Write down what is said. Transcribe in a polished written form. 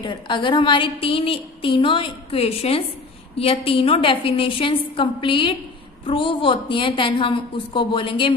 अगर हमारी तीनों इक्वेशंस या तीनों definitions complete prove होती हैं, then हम उसको बोलेंगे।